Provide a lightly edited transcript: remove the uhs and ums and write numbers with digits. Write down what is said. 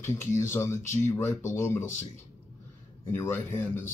Pinky is on the G right below middle C, and your right hand is